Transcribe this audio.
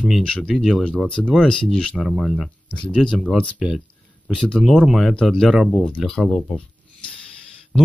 Меньше, ты делаешь 22 и сидишь нормально. Если детям 25. То есть это норма, это для рабов, для холопов. Ну.